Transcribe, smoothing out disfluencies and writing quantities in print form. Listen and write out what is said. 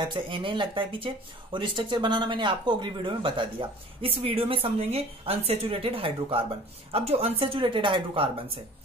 से NN लगता है पीछे, और स्ट्रक्चर बनाना मैंने आपको अगली वीडियो में बता दिया। इस वीडियो में समझेंगे अनसेचुरेटेड हाइड्रोकार्बन। अब जो अनसेचुरेटेड हाइड्रोकार्बन है,